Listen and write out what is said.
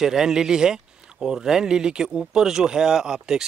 Rain lily है और rain lily के ऊपर जो है आप देख।